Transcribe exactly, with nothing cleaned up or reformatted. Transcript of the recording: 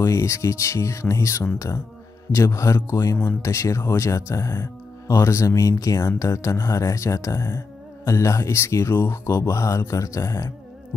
कोई इसकी चीख नहीं सुनता। जब हर कोई मुंतशिर हो जाता है और ज़मीन के अंदर तन्हा रह जाता है, अल्लाह इसकी रूह को बहाल करता है।